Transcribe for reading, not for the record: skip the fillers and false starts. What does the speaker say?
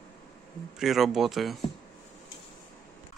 Приработаю.